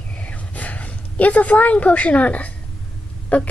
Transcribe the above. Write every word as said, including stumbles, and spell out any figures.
Use a flying potion on us. Okay.